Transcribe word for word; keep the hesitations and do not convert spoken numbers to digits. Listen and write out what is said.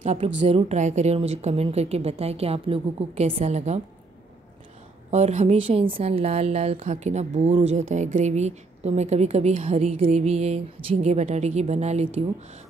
आप लोग ज़रूर ट्राई करें और मुझे कमेंट करके बताएं कि आप लोगों को कैसा लगा। और हमेशा इंसान लाल लाल खा के ना बोर हो जाता है ग्रेवी, तो मैं कभी कभी हरी ग्रेवी ये झींगे बटाटे की बना लेती हूँ।